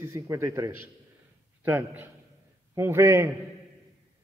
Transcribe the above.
53. Portanto, como veem,